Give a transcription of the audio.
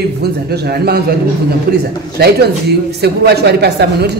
Bvunza ndozvavani makanzwa ndikubvunza mupurisa, zvaitonzi sekuru vacho vari pasamo noti.